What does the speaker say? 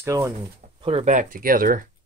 Go and put her back together.